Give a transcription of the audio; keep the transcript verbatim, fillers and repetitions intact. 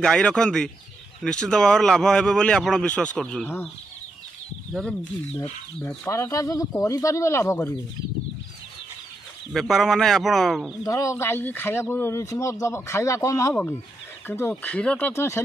ଗାଈ ରଖନ୍ତି, ନିଶ୍ଚିତ ଭାବରେ ଲାଭ ହେବେ ବୋଲି ଆପଣ ବିଶ୍ୱାସ କରୁଛନ୍ତି? ହଁ, ଯଦି ବେପାରଟା ଯଦି କରିପାରିବେ, ଲାଭ କରିବେ। ବେପାର ମାନେ ଆପଣ? ଧର ଗାଈକି ଖାଇବାକୁ ଖାଇବା କମ୍ ହେବ କି, କିନ୍ତୁ କ୍ଷୀରଟା ତ।